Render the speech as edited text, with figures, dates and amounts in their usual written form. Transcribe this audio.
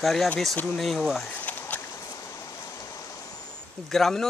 कार्य भी शुरू नहीं हुआ है। ग्रामीणों।